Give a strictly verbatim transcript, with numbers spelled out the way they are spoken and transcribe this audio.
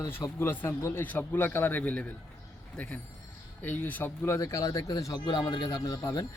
সবগুলো স্যাম্পল, এই সবগুলো কালার অ্যাভেলেবেল। দেখেন, এই সবগুলো যে কালার দেখতেছেন, সবগুলো আমাদের কাছে আপনারা পাবেন।